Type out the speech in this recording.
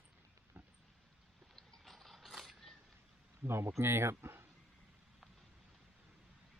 ดอกบักไงครับ